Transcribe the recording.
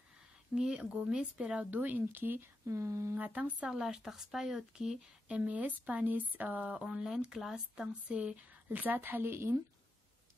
ངའི་གོ་མའི་སྤེ་ར་དོ་ཨིན་ཀི་ང་ཏང་སག་ལ་རྟགས་པ་ཡོད་ཀི MAS པ་ནིས་ཨོན་ལའིན་ཀ་ལཱས་ཏང་སེ་ལཛད་ཧ་ལེ་ཨིན།